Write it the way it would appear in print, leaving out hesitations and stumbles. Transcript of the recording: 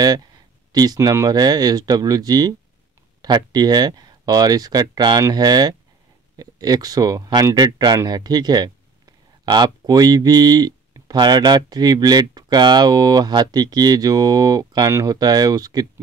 30 number है, SWG 30 है और इसका टर्न है 100 टर्न है, ठीक है। आप कोई भी फराडा 3 ब्लेड का वो हाथी की जो कान होता है उसके।